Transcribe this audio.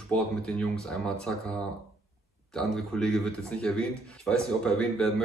Sport mit den Jungs, einmal Zaka, der andere Kollege wird jetzt nicht erwähnt. Ich weiß nicht, ob er erwähnt werden möchte.